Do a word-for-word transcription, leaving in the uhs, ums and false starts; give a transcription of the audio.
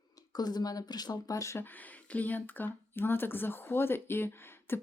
Коли до мене прийшла вперше клієнтка, і вона так заходить, і ти.